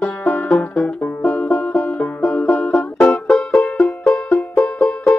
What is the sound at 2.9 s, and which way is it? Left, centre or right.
Music, left.